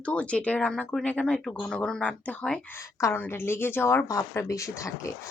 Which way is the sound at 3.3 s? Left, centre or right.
Left.